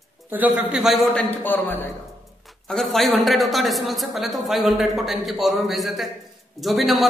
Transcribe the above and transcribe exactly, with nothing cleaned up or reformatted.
तो जो fifty five वो टेन की पावर में आ जाएगा। अगर फाइव हंड्रेड होता डेसिमल से पहले तो फाइव हंड्रेड को टेन की पावर में भेज देते। जो भी नंबर।